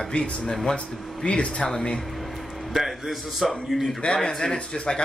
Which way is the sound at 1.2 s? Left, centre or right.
Left.